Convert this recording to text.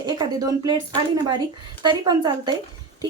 एखादे दोन प्लेट्स आली ना बारीक तरी पण चालतंय. ठीक.